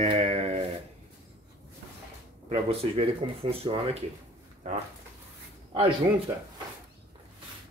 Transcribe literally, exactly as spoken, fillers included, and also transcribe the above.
É... Para vocês verem como funciona aqui, tá? A junta.